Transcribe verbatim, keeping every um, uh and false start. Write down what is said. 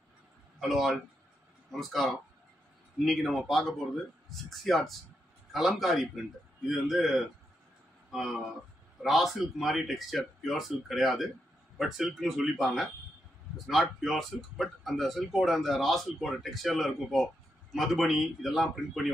Hello all, நமஸ்காரம். இன்றைக்கி நம்ம பார்க்க போகிறது six yards Kalamkari print. இது வந்து ரா சில்க் மாதிரி texture, pure silk கிடையாது, but சில்க்னு சொல்லிப்பாங்க. It's not pure silk, but அந்த சில்கோட அந்த ரா சில்கோட டெக்ஸ்சரில் இருக்கும். இப்போது மதுபனி இதெல்லாம் பிரிண்ட் பண்ணி.